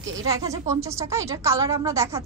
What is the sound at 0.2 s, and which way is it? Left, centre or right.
Speech, centre.